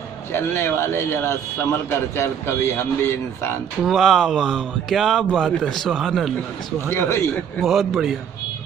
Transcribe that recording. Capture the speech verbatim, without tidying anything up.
चलने वाले जरा संभल कर चल, कभी हम भी इंसान। वाह वाह वाह, क्या बात है, सुभान अल्लाह, सुभान अल्लाह, बहुत बढ़िया।